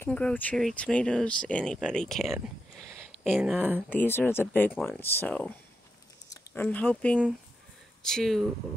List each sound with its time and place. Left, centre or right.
0.0 s speech: centre
3.9 s speech: centre